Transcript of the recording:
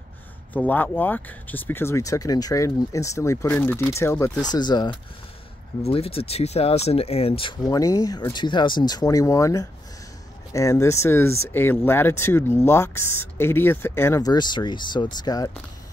The lot walk, just because we took it in trade and instantly put it into detail, but this is a, I believe it's a 2020 or 2021, and this is a Latitude Lux 80th anniversary. So it's got